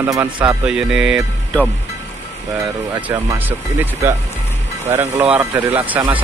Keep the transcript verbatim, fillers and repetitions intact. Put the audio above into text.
Teman-teman, satu unit dom baru aja masuk. Ini juga barang keluar dari Laksana.